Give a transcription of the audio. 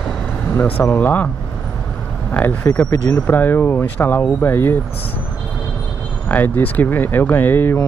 No meu celular. Aí ele fica pedindo pra eu instalar o Uber Eats. Aí diz que eu ganhei.